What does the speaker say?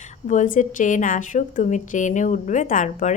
বলছে ট্রেন আসুক, তুমি ট্রেনে উঠবে তারপরে।